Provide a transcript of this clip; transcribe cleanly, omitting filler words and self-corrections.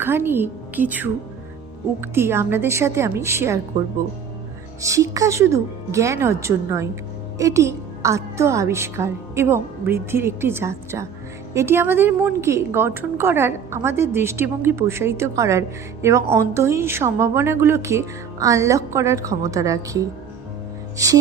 নিয়ে কিছু উক্তি আপনাদের সাথে আমি শেয়ার করব। শিক্ষা শুধু জ্ঞান অর্জন নয়, এটি আত্ম আবিষ্কার এবং বৃদ্ধির একটি যাত্রা। এটি আমাদের মনকে গঠন করার, আমাদের দৃষ্টিভঙ্গি প্রসারিত করার এবং অন্তহীন সম্ভাবনাগুলোকে আনলক করার ক্ষমতা রাখে।